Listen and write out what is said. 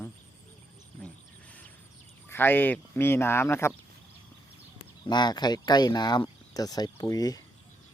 นี่ ใครมีน้ำนะครับ นาใครใกล้น้ำจะใส่ปุ๋ย